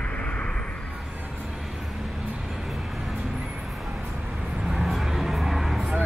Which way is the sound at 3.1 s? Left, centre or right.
Centre.